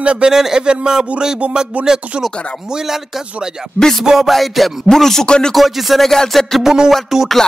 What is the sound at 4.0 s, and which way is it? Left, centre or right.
Speech, centre.